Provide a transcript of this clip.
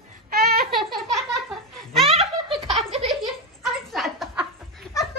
啊，卡这里，啊，闪了。